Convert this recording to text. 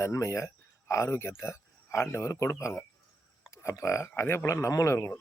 நன்மையை, ஆரோக்கியத்தை ஆண்டவர் கொடுப்பாங்க. அப்போ அதே போல் நம்மளும் இருக்கணும்.